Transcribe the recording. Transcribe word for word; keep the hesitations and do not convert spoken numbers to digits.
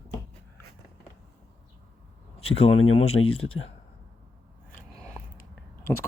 Цікаво, на ньому можна їздити. От.